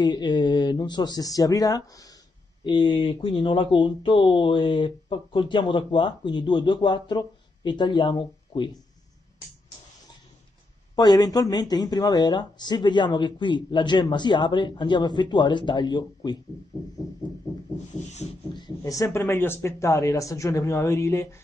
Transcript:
Non so se si aprirà e quindi non la conto, e contiamo da qua, quindi 2, 2, 4 e tagliamo qui. Poi eventualmente in primavera, se vediamo che qui la gemma si apre, andiamo a effettuare il taglio qui. È sempre meglio aspettare la stagione primaverile.